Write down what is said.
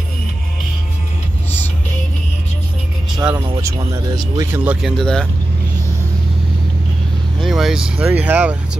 So I don't know which one that is, but we can look into that. Anyways, there you have it. It's a